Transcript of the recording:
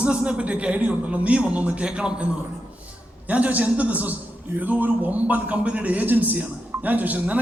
ബിസിനസ്സിനെ പറ്റിയൊക്കെ ഐഡിയ ഉണ്ടല്ലോ, നീ വന്നൊന്ന് കേൾക്കണം എന്ന് പറഞ്ഞു. ഞാൻ ചോദിച്ചു, എന്ത് ബിസിനസ്? ഏതോ ഒരു വമ്പൻ കമ്പനിയുടെ ഏജൻസിയാണ്. ഞാൻ ചോദിച്ചു, നിനക്ക്